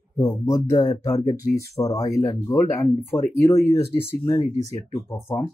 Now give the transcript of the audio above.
So both the target reached for oil and gold, and for EURUSD signal it is yet to perform.